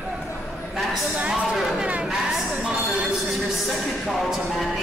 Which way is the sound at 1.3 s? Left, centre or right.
Centre.